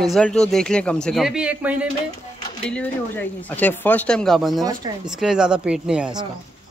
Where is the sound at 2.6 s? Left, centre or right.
Centre.